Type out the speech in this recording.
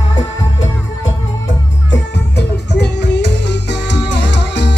Dadi jelita.